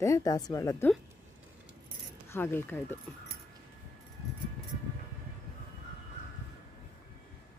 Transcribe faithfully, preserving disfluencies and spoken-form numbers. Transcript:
ದಾಸವಾಳದ್ದು, ಹಾಗಲಕಾಯ್ದು.